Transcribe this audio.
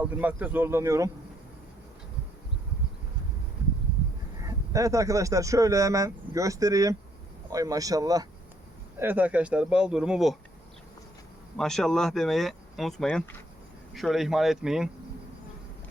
Kaldırmakta zorlanıyorum. Evet arkadaşlar, şöyle hemen göstereyim. Ay maşallah. Evet arkadaşlar, bal durumu bu. Maşallah demeyi unutmayın. Şöyle ihmal etmeyin.